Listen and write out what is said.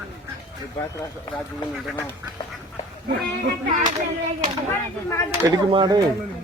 এটা কি মাঠে?